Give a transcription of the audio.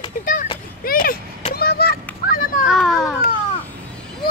Cuma buat. Alamak. Alamak.